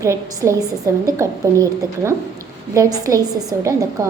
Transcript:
Bread ஸ்லைசஸை வந்து cut பண்ணி எடுத்துக்கலாம். ப்ரெட் ஸ்லைசஸோட அந்த